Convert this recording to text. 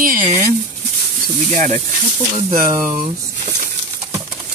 And so we got a couple of those.